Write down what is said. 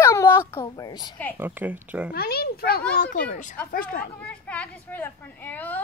Some walkovers. Okay. Okay, try it. Running front walkovers. First walkovers practice for the front arrow.